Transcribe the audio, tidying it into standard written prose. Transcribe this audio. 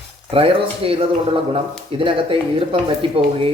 dry roast ചെയ്യുന്നത് കൊണ്ടുള്ള ഗുണം ഇതിനകത്തെ ഈർപ്പം വറ്റിപ്പോവുകയും